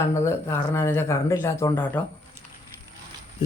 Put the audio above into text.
കാണുന്നത് കാരണം എന്താ വെച്ചാൽ കറണ്ട് ഇല്ലാത്തതുകൊണ്ടാട്ടോ.